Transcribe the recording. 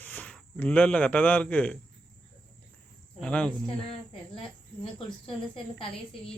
இல்லை இல்லை, கரெக்டாக தான் இருக்குது. ஆனால் தெரியல, இன்னும் குளிச்சுட்டு வந்து சரி தலையை சீவி.